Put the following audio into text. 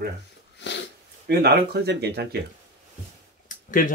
그래. 이거 나름 컨셉 괜찮지?